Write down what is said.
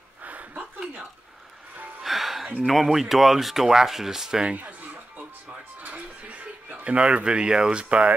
Normally dogs go after this thing in other videos, but